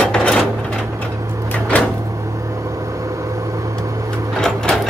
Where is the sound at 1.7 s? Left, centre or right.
Left.